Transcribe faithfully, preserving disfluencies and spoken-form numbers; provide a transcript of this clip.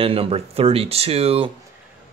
Number thirty-two.